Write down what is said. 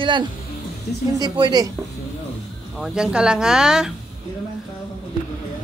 Dylan. Hindi pwede. Oh, diyan ka lang ha. Hindi naman tao kang.